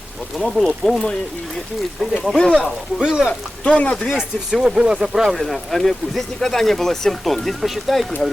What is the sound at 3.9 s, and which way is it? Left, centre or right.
Speech, centre.